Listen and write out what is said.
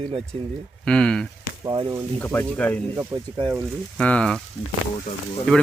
నచ్చింది, బాగానే ఉంది. ఇంకా పచ్చికాయ ఉంది. ఇంకా పచ్చికాయ ఉంది. ఇప్పుడు.